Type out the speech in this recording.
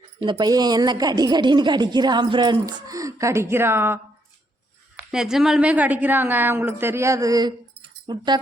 இந்த பையன் என்ன கடி கடின்னு கடிக்கிறான் ஃப்ரெண்ட்ஸ், கடிக்கிறான், நிஜமாலுமே கடிக்கிறாங்க. உங்களுக்கு தெரியாது, விட்டா.